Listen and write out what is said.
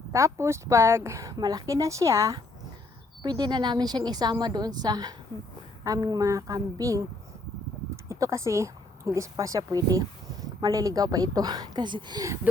Tapos pag malaki na siya, pwede na namin siyang isama doon sa aming mga kambing. Ito kasi hindi pa siya pwede. Maliligaw pa ito kasi.